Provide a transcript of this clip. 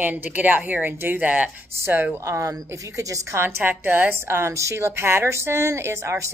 And to get out here and do that. So if you could just contact us. Sheila Patterson is our